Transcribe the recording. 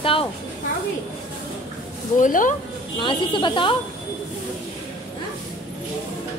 बताओ, बोलो मासी से बताओ।